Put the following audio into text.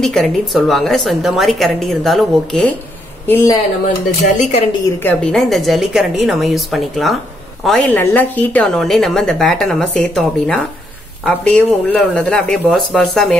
கரண்டின்னு சொல்லுவாங்க. ஸோ இந்த மாதிரி கரண்டி இருந்தாலும் ஓகே. இல்ல நம்ம இந்த ஜல்லி கரண்டி இருக்கு அப்படின்னா இந்த ஜல்லி கரண்டியும் நம்ம யூஸ் பண்ணிக்கலாம். ஆயில் நல்லா ஹீட் ஆனோடனே நம்ம இந்த பேட்டை நம்ம சேர்த்தோம் அப்படின்னா அப்படியே உள்ள உள்ளதுல அப்படியே பால்ஸ் பால்ஸா.